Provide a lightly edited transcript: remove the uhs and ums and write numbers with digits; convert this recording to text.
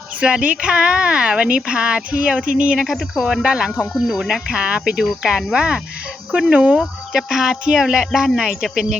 สวัสดีค่ะ วันนี้พาเที่ยวที่นี่นะคะ ทุกคนด้านหลังของคุณหนูนะคะ ไปดูกันว่า คุณหนูจะพาเที่ยวและด้านในจะเป็นยัง